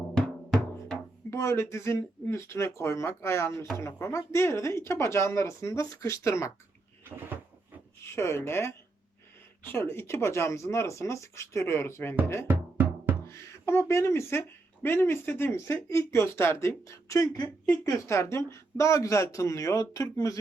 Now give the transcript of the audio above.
Böyle dizin üstüne koymak, ayağının üstüne koymak. Diğeri de iki bacağın arasında sıkıştırmak. Şöyle. Şöyle iki bacağımızın arasına sıkıştırıyoruz mendili. Ama benim istediğim ise ilk gösterdiğim. Çünkü ilk gösterdiğim daha güzel tınlıyor. Türk müziği.